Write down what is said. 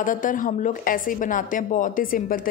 ज़्यादातर हम लोग ऐसे ही बनाते हैं, बहुत ही सिंपल।